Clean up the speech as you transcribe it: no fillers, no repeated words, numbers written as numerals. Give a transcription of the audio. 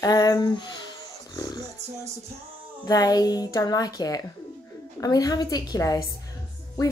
They don't like it. I mean, how ridiculous.